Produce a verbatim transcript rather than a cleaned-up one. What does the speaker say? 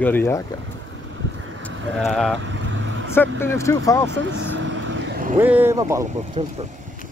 Gurjaka. Uh, September two thousands with a bulb filter.